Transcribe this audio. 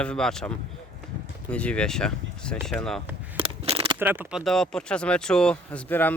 Wybaczam. Nie dziwię się. W sensie no. Trochę popadało podczas meczu. Zbieram.